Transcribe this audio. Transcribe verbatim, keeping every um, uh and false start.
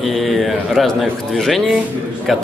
И разных движений,